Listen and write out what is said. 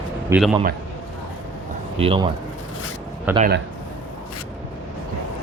หวีลงมาใหม่ หวีลงมา เราได้อะไร